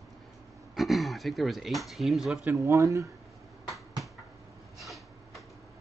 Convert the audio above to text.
I think there was 8 teams left in one.